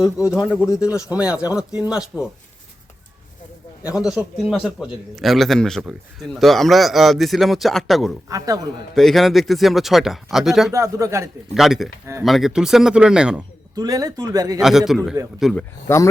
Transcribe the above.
ওই ধরনের গরু দিতে গেলে সময় আছে, এখনো 3 মাস পর। এখন তো সব 3 মাসের প্রজেক্ট। এগুলো 3 মাসের পরে। তো আমরা দিছিলাম হচ্ছে 8টা গরু। 8টা গরু ভাই। তো এখানে দেখতেছি আমরা 6টা, আর দুইটা? দুটো গাড়িতে। গাড়িতে মানে কি তুলছেন না তুলেন না এখনো? তুলে এনে তুলবে আর কি। আচ্ছা, তুলবে তুলবে। তো আমরা।